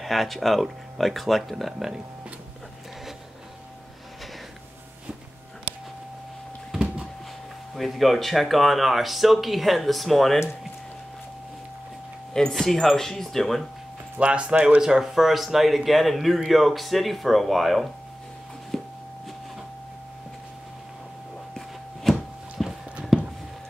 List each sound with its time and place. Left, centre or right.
0.0 s speech: centre
7.7 s speech: centre
12.4 s speech: centre
14.2 s speech: right
14.8 s speech: centre
18.7 s a sound: centre
22.1 s a sound: centre